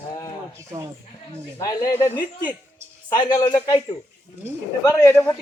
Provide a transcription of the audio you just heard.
নাইলে এটা নিশ্চিত সাইড গেল হইলে কাইতো, কিন্তু এবারে এটা।